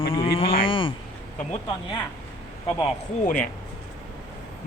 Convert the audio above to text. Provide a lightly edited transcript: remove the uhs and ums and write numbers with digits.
มันอยู่ที่เท่าไหร่ สมมุติตอนเนี้ยกระบอกคู่เนี่ย